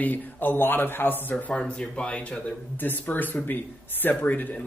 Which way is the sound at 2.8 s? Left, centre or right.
Left.